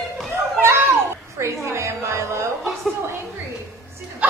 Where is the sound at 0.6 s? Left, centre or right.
Right.